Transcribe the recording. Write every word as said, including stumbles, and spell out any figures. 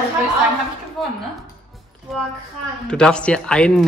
Würde ich sagen, habe ich gewonnen, ne? Boah, krank. Du darfst dir einen